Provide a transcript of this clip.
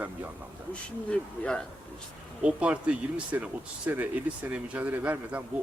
Bir anlamda. Bu şimdi yani O parti 20 sene, 30 sene, 50 sene mücadele vermeden bu